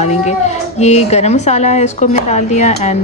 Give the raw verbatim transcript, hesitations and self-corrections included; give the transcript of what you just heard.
डालेंगे। ये गरम मसाला है, इसको हमने डाल दिया। एंड।